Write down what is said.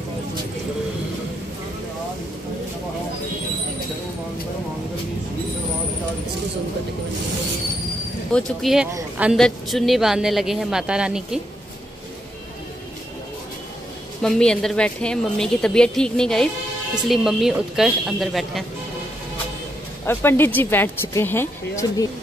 इसको जूम करने के बाद हो चुकी है। अंदर चुन्नी बांधने लगे हैं माता रानी की। मम्मी अंदर बैठे हैं, मम्मी की तबीयत ठीक नहीं गाइस, इसलिए मम्मी उत्कर्ष अंदर बैठे हैं और पंडित जी बैठ चुके हैं चुन्नी।